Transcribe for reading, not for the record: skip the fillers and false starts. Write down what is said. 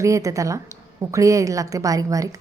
येते त्याला, उकळी यायला लागते बारीक बारीक.